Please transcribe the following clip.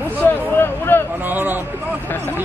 What's up? What up? What up? Hold on, hold on.